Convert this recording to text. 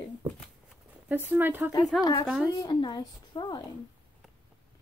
This is my talking That's house, guys. Actually a nice drawing.